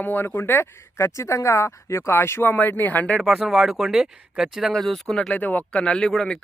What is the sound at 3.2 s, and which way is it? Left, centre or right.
Speech, centre.